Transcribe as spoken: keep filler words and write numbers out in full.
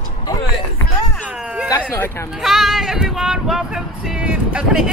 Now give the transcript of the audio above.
That's not a camera. Hi everyone, welcome to. Oh, can I hear?